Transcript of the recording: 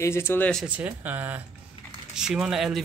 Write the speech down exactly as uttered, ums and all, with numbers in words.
এই যে চলে এসেছে সীমানা।